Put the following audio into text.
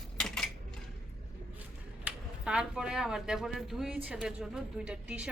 তারপরে আমার দেবরের দুই ছেলের জন্য দুইটা টি।